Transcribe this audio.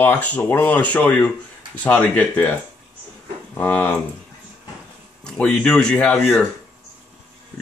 Box. So what I want to show you is how to get there. What you do is you have your